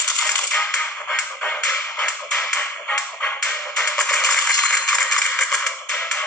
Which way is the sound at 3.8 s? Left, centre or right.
Centre.